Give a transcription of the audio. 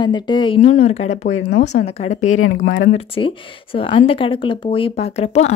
வந்துட்டு இன்னொன்று ஒரு கடை போயிருந்தோம். ஸோ அந்த கடை பேர் எனக்கு மறந்துருச்சு. ஸோ அந்த கடைக்குள்ளே போய் பார்க்குறப்போ.